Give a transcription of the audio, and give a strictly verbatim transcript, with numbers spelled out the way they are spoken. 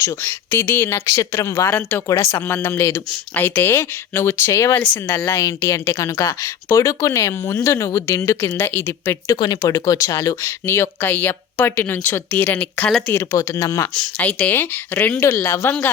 తిథి, నక్షత్రం, వారంతో కూడా సంబంధం లేదు. అయితే నువ్వు చేయవలసిందల్లా ఏంటి అంటే కనుక పడుకునే ముందు నువ్వు దిండు కింద ఇది పెట్టుకొని పడుకో చాలు. నీ యొక్క ఎప్పటి నుంచో తీరని కల తీరిపోతుందమ్మా. అయితే రెండు లవంగా.